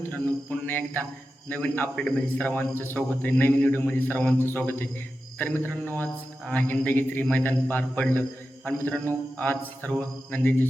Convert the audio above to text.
मित्रांनो, पुन्हा एकदा नवीन अपडेटमध्ये सर्वांचं स्वागत आहे. नवीन व्हिडिओमध्ये सर्वांचं स्वागत आहे. तर मित्रांनो, आज हिंदकेसरी मैदान पार पडलं आणि मित्रांनो, आज सर्व नंदींची.